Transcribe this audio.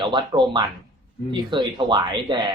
วัดโรมัน ที่เคยถวายแด่